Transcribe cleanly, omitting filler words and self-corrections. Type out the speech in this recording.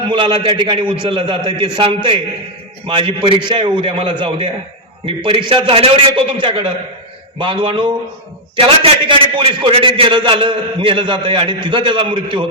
मुलाला त्या ठिकाणी उचललं जातंय. ते सांगतंय, माझी परीक्षा आहे उद्या, मला जाऊ द्या, मी परीक्षा झाल्यावर येतो तुमच्याकडं. बांधवानो, त्याला त्या ठिकाणी पोलीस कोठडीत नेलं जातंय आणि तिथं त्याचा मृत्यू होतो.